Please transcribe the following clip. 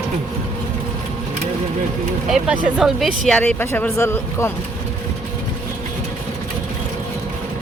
এই পাশে জল বেশি আর এই পাশে আবার জল কম।